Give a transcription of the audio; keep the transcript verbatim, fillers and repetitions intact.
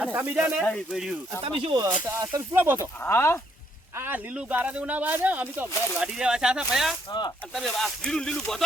તમે છે ને, થઈ પડ્યું. તમે શું તમે શું બોતો? હા. આ લીલું ગારા જેવું ના વાગે, અમે તો ગાય વાઢી દેવા છે ભયા. હા. અને તમે આ લીલું લીલું બોતો.